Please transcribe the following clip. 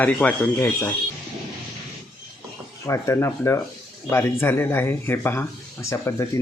बारीक वाटून घ्यायचं आहे. वाटण आपलं बारीक झालेलं आहे. हे पहा, अशा पद्धतीने.